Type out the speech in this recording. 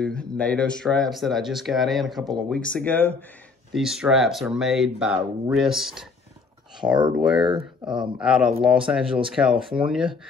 NATO straps that I just got in a couple of weeks ago. These straps are made by Wrist Hardware out of Los Angeles, California.